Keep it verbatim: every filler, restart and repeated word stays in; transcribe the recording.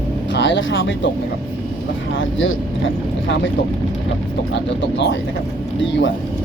ขายราคาไม่ตกนะครับ ราคาเยอะนะครับราคาไม่ตกนะครับ ตกอาจจะตกน้อยนะครับ ดีกว่า